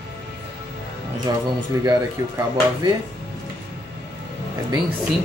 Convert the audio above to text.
Já vamos ligar aqui o cabo AV. É bem simples.